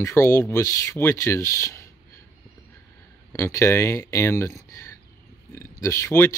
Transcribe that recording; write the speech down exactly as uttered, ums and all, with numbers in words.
Controlled with switches. Okay, and the switch.